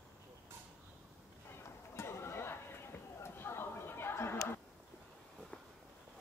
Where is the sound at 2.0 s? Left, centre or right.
Left.